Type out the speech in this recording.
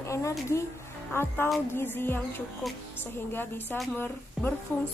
Energi atau gizi yang cukup sehingga bisa berfungsi.